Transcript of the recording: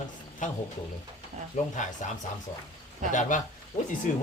ทั้งหกตัวเลย ค่ะ ลงถ่าย332อาจารย์ว่าโอ้สิซื้อ